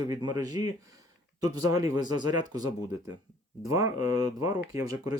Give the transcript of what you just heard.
Від мережі. Тут взагалі ви за зарядку забудете. 2 роки я вже користуюся.